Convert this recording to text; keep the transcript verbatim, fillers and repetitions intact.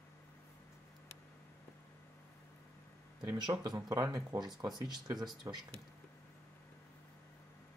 Ремешок из натуральной кожи с классической застежкой.